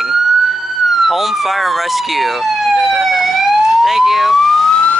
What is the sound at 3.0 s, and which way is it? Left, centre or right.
Emergency vehicle, centre.